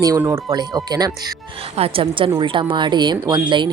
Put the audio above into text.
ನೀವು ನೋಡ್ಕೊಳ್ಳಿ, ಓಕೆನಾ? ಆ ಚಮಚನ ಉಲ್ಟಾ ಮಾಡಿ ಒಂದು ಲೈನ್.